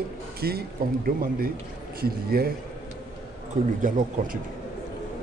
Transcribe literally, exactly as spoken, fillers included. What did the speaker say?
Qui ont demandé qu'il y ait que le dialogue continue.